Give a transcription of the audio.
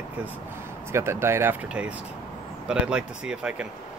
Because it's got that diet aftertaste. But I'd like to see if I can.